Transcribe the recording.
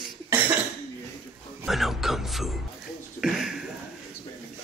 I know Kung Fu.